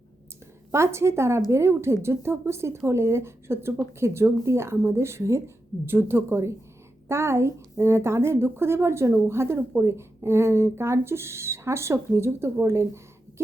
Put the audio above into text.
পাছে তারা বেড়ে উঠে যুদ্ধ উপস্থিত হলে শত্রুপক্ষে যোগ দিয়ে আমাদের সহিত যুদ্ধ করে। তাই তাদের দুঃখ দেবার জন্য উহাদের উপরে কার্যশাসক নিযুক্ত করলেন।